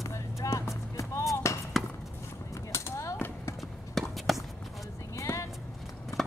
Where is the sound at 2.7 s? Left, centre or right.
Left.